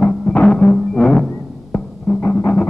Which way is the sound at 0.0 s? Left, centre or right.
Centre.